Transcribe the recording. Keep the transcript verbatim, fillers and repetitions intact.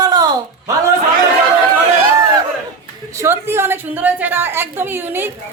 বলো। সত্যি অনেক সুন্দর হয়েছে, এটা একদমই ইউনিক।